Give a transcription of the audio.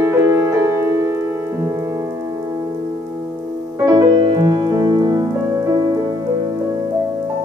(no speech)